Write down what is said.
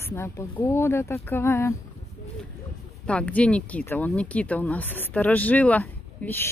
Погода такая. Так, где Никита? Вон Никита у нас сторожила вещи.